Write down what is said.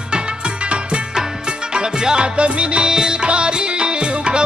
که بیا د مینې لکاري وکړم.